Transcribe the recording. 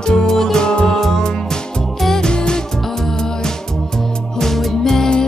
Tudom. Erőt ad, hogy